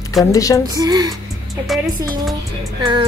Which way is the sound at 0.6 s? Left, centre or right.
Centre.